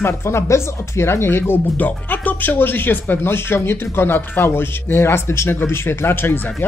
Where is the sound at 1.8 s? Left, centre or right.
Left.